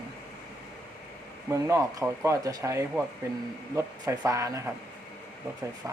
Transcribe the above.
เมืองนอกเขาก็จะใช้พวกเป็นรถไฟฟ้านะครับ รถไฟฟ้า